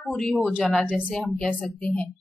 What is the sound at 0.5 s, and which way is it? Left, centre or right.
A woman's voice, left.